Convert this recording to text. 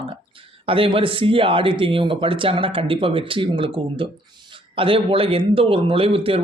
அதே மாதிரி CA auditing இவங்க படித்தாங்கன்னா கண்டிப்பாக வெற்றி இவங்களுக்கு உண்டு. அதே போல் எந்த ஒரு நுழைவுத் தேர்வு.